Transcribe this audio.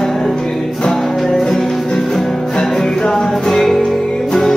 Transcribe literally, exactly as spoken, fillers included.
คืนไป ให้ราตรี